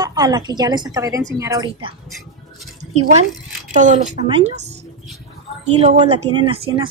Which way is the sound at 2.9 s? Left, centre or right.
Right.